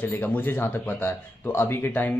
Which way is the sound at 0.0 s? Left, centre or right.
Left.